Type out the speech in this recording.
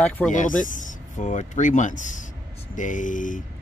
Back for a little bit? For 3 months. They